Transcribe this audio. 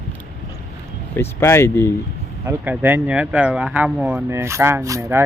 પછી પાઈ દેવી. હલકા ધાન્ય હતા, હામો ને કાંગ ને.